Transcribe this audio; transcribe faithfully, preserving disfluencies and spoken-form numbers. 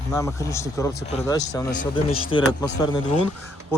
На механічній коробці передач це у нас один і чотири атмосферний двигун.